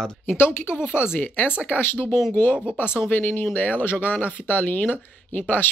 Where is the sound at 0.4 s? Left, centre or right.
Left.